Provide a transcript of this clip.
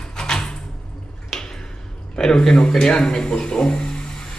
Pero que no crean, me costó.